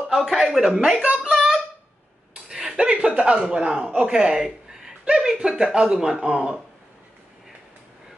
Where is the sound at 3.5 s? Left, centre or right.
Centre.